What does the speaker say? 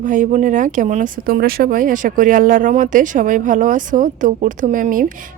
ভাই বোনেরা, কেমন আছো তোমরা সবাই? আশা করি আল্লাহর রহমতে সবাই ভালো আছো। তো প্রথমে আমি